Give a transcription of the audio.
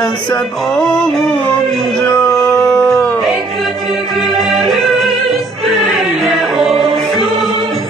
Sen olunca. En kötü günümüz böyle olsun.